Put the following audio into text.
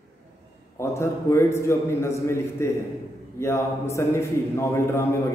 Author poets जो अपनी नज़में लिखते हैं या मुसन्निफ़ी नावल, ड्रामे।